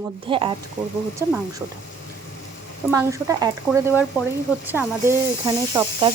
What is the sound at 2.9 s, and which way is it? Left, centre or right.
Speech, centre.